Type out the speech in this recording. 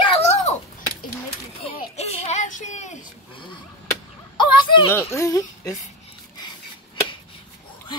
Look! It's making cat. It has fish. Oh, I see it. Look. It's.